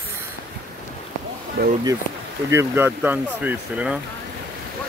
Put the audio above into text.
But we give God thanks for it still, you know.